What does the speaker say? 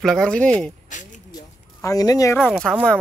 Belakang sini. Anginnya nyerong sama.